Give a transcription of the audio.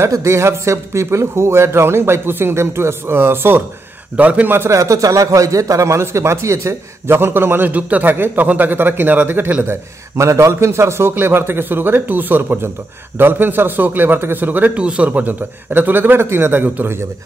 They have saved people who were drowning by pushing them to shore. Dolphin মাছরা এত চালাক হয় যে তারা মানুষকে বাঁচিয়েছে, যখন কোনো মানুষ ডুবতে থাকে তখন তাকে তারা কিনারা দিকে ঠেলে দেয়। মানে dolphins are so clever থেকে শুরু করে টু শোর পর্যন্ত, dolphins are so clever থেকে শুরু করে টু শোর পর্যন্ত, এটা তুলে দেবে, এটা তিনের দাগে উত্তর হয়ে যাবে।